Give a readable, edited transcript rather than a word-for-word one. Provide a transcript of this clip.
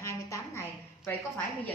28 ngày. Vậy có phải bây giờ?